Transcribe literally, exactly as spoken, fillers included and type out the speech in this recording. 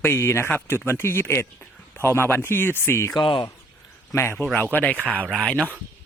ปีนะครับ จุดวันที่ ยี่สิบเอ็ด พอมาวันที่ ยี่สิบสี่ ก็ แม่พวกเราก็ได้ข่าวร้ายเนาะ